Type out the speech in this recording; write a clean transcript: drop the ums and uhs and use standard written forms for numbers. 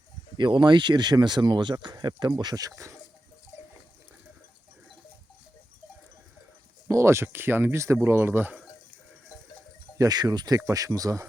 Ona hiç erişemesen ne olacak? Hepten boşa çıktı. Ne olacak ki? Yani biz de buralarda yaşıyoruz tek başımıza.